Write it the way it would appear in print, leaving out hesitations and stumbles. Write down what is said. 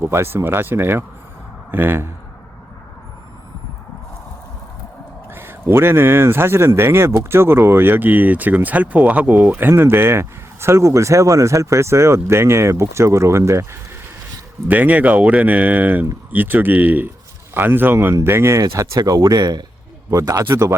말씀을 하시네요. 예. 올해는 사실은 냉해 목적으로 여기 지금 살포하고 했는데 설국을 세 번을 살포했어요. 냉해 목적으로. 근데 냉해가 올해는 이쪽이 안성은 냉해 자체가 올해 뭐 나주도.